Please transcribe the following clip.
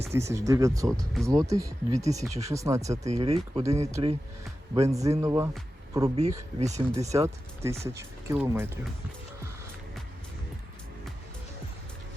900 злотих, 2016 рік, 1,3, бензинова, пробіг 80 тисяч кілометрів.